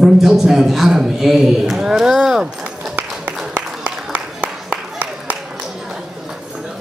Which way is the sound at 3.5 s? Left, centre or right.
Right.